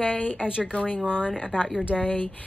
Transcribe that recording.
As you're going on about your day.